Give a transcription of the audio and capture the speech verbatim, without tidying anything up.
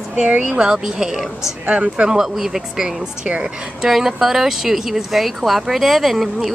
Very well behaved um, from what we've experienced here. During the photo shoot, he was very cooperative and he